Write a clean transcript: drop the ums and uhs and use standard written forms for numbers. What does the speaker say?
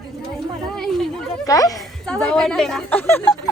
काय? जाऊ वाटते ना.